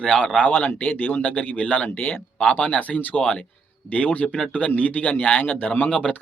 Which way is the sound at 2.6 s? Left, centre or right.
Left.